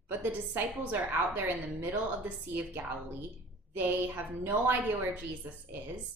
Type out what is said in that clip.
But the disciples are out there in the middle of the Sea of Galilee. They have no idea where Jesus is.